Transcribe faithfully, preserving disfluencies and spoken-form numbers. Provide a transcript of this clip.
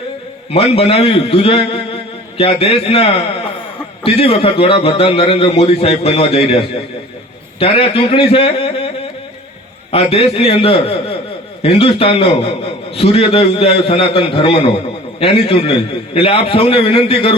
મન બનાવી લીધું છે કે આ દેશના ત્રીજી વખત વડાપ્રધાન નરેન્દ્ર મોદી સાહેબ બનવા જઈ રહ્યા છે. ત્યારે આ ચૂંટણી છે. આ દેશની અંદર હિન્દુસ્તાનનો સૂર્યોદય ઉદય સનાતન ધર્મનો, એની ચૂંટણી. એટલે આપ સૌને વિનંતી કરું.